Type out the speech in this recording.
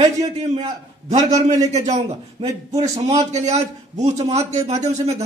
ये टीम मैं घर घर में लेके जाऊंगा। मैं पूरे समाज के लिए आज बूथ समाज के माध्यम से मैं।